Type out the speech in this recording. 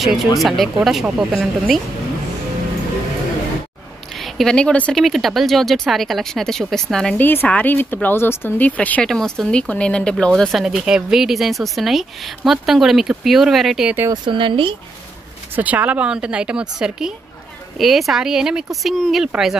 చేయొచ్చు. సండే కూడా shop open ఉంటుంది. ఇవన్నీ కూడా వచ్చరికి మీకు double georgette sari collection అయితే చూపిస్తున్నానండి. శారీ విత్ బ్లౌజ్ వస్తుంది, ఫ్రెష్ ఐటమ్ వస్తుంది. కొన్ని ఏంటంటే బ్లౌజెస్ అనేది హెవీ డిజైన్స్ వస్తున్నాయి. మొత్తం కూడా మీకు ప్యూర్ వెరైటీ అయితే వస్తుందండి. సో చాలా బాగుంటుంది ఐటమ్ వచ్చేసరికి. ఏ శారీ అయినా మీకు సింగిల్ ప్రైస్.